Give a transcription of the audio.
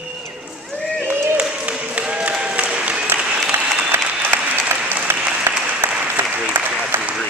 Can't believe Kathy.